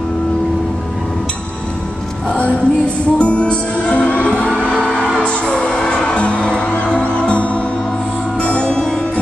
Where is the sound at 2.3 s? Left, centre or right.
Left.